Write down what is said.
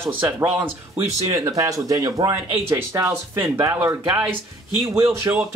With Seth Rollins. We've seen it in the past with Daniel Bryan, AJ Styles, Finn Balor. Guys, he will show up to